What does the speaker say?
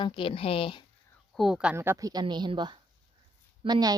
สังเกตให้คู่กันกับพริกอันนี้เห็นบ่ มันใหญ่